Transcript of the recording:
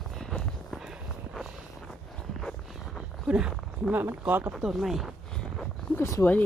พุ้นน่ะ หิมะมันเกาะกับต้นไม้ มันก็สวย